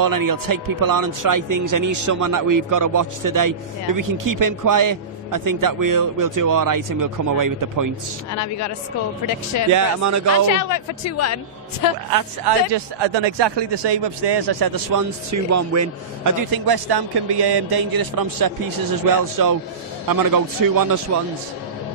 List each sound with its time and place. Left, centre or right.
0.0 s a man's voice: right
8.4 s speech: left
9.7 s a man's voice: right
10.5 s speech: left
12.1 s a man's voice: right
21.1 s a man's voice: right